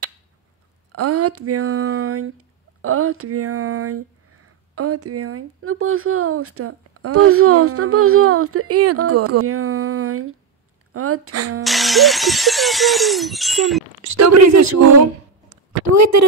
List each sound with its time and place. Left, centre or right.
0.9 s speech: right
11.6 s speech: centre
14.1 s speech: right
15.5 s a sound: right